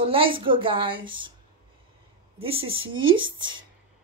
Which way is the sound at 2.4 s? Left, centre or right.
Right.